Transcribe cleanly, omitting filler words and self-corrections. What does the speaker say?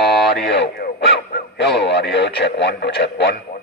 Audio. Hello, audio. Check one, check one.